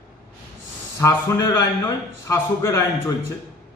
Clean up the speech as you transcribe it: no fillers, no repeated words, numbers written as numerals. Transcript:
শাসনের আইন নয়, শাসকের আইন চলছে।